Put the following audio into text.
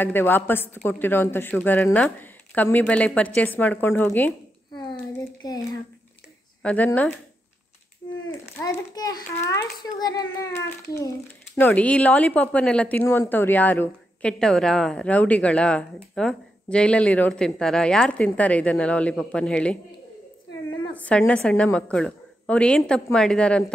ಆಗದೆ ವಾಪಸ್ ಕೊಟ್ಟಿರೋವಂಥ ಶುಗರನ್ನು ಕಮ್ಮಿ ಬೆಲೆಗೆ ಪರ್ಚೇಸ್ ಮಾಡ್ಕೊಂಡು ಹೋಗಿ. ಅದಕ್ಕೆ ಅದನ್ನು ಅದಕ್ಕೆ ಹಾರ್ಡ್ ಶುಗರನ್ನು ಹಾಕಿ. ನೋಡಿ, ಈ ಲಾಲಿಪಾಪನ್ನೆಲ್ಲ ತಿನ್ನುವಂಥವ್ರು ಯಾರು? ಕೆಟ್ಟವರಾ, ರೌಡಿಗಳ, ಜೈಲಲ್ಲಿರೋರು ತಿಂತಾರಾ? ಯಾರು ತಿಂತಾರೆ ಇದನ್ನು ಲಾಲಿಪಾಪನ್ನು ಹೇಳಿ? ಸಣ್ಣ ಸಣ್ಣ ಮಕ್ಕಳು. ಅವ್ರು ಏನು ತಪ್ಪು ಮಾಡಿದಾರಂತ?